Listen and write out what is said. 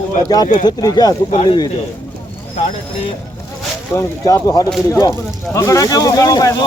436 છે, સુપર લેવી તો 3 437 છે.